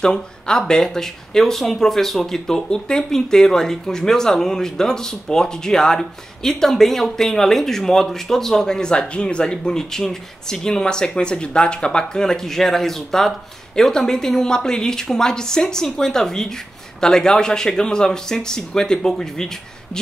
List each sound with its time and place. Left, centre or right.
0.0 s speech: centre